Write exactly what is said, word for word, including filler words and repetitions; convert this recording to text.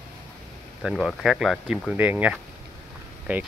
Tên gọi khác là kim cương đen nha. Cây.